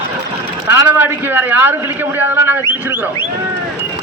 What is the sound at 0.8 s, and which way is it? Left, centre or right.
A man's voice, right.